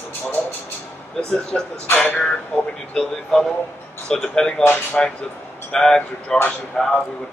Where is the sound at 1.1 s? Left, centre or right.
Centre.